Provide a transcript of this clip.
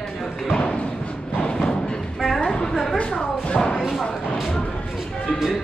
¿Me das tu cerveza o?